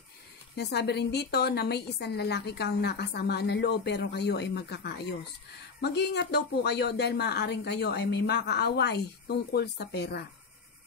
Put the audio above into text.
Nasabi rin dito na may isang lalaki kang nakasama ng loob pero kayo ay magkakaayos. Mag-iingat daw po kayo dahil maaaring kayo ay may makaaway tungkol sa pera.